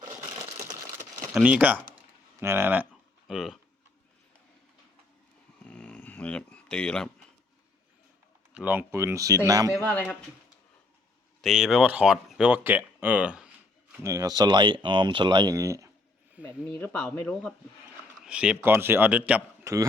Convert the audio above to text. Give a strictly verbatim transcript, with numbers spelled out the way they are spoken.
อันนี้ก็นี่นี่นี่เอออืมนี่ครับตีแล้วครับ ลองปืนสีดน้ำ เตะไปว่าอะไรครับ ตีแปลว่าถอดแปลว่าแกะ เออ นี่ครับสไลด์อ๋อมันสไลด์อย่างนี้ แบบมีหรือเปล่าไม่รู้ครับ เสียบก่อนเสียบเอาเดี๋ยวจับถือ